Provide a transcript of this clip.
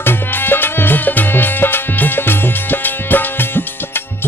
(no speech)